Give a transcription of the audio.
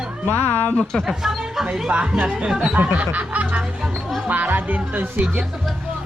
Ma'am! May banat. Para din to si Jeff.